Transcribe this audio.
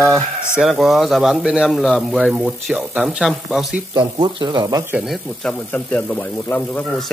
Xe đang có giá bán bên em là 11.800.000, bao ship toàn quốc cho cả bác chuyển hết 100% tiền và 715 cho bác mua xe.